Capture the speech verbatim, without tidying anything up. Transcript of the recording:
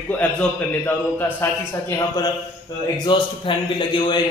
को एब्जॉर्ब कर लेता है। और वो का साथ ही साथ यहाँ पर एग्जॉस्ट फैन भी लगे हुए हैं।